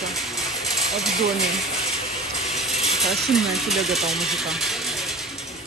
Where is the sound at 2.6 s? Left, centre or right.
Centre.